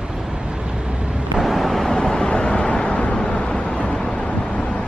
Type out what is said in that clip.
(no speech)